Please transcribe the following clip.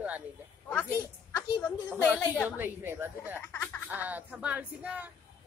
ꯋꯥꯅꯤꯗ꯫ ꯑꯣ, ꯑꯀꯤꯕ ꯑꯃꯗꯤ ꯑꯗꯨꯝ ꯂꯩ ꯑꯀꯤꯕ ꯑꯃ ꯂꯩꯈ꯭ꯔꯦꯕ꯫ ꯑꯗꯨꯅ ꯊꯝꯕꯥꯜꯁꯤꯅ꯫